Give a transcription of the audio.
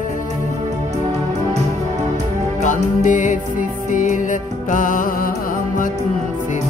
කන්දේ සිසිල තාමත්.